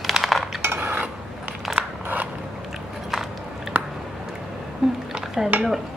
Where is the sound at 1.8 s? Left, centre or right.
Right.